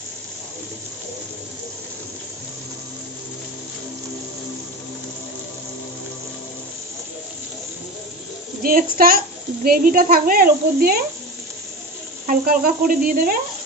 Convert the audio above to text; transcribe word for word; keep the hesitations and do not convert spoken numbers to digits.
যে এক্সট্রা গ্রেভিটা থাকবে এর ওপর দিয়ে হালকা হালকা করে দিয়ে দেবে।